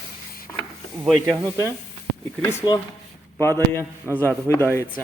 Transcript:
Витягнути, і крісло падає назад, гойдається.